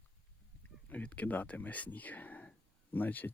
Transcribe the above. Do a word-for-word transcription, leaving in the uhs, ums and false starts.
Відкидатиме сніг. Значить,